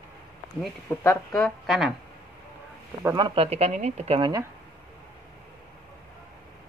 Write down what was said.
Ini diputar ke kanan. Teman-teman perhatikan ini tegangannya.